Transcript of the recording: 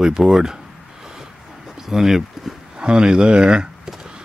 Board. Plenty of honey there.